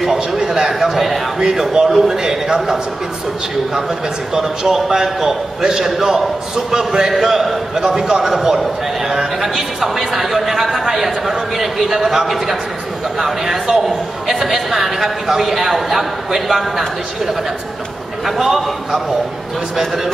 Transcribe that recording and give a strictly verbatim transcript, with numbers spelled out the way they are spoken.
ของชิลลี่ไทยแลนด์ครับผม ใช่แล้ว We The Volume นั่นเองนะครับ กับศิลปินสุดชิลครับ ก็จะเป็นสิงโตนำโชค แป้งโกะเรเชนโดซูเปอร์เบรเกอร์แล้วก็พี่ก้องณัฐพล ใช่แล้ว นะฮะ นะครับ ยี่สิบสอง เมษายนนะครับ ถ้าใครอยากจะมาร่วม meet and greet แล้วก็ร่วมกิจกรรมสนุกๆกับเรานะฮะ ส่ง เอส เอ็ม เอส มานะครับพิมพ์ วี แอล แล้วเว้นวรรคตามด้วยชื่อแล้วก็นามสกุลของคุณนะครับผม ครับผมทูสเปนจะได้